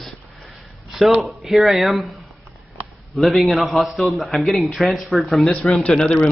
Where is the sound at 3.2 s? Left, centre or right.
Centre.